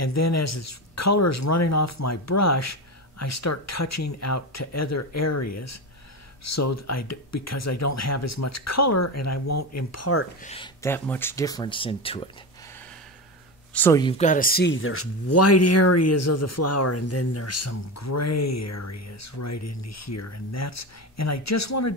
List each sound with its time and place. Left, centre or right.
0.0 s speech: left
10.4 s speech: centre
13.7 s speech: centre; by 21.9 s left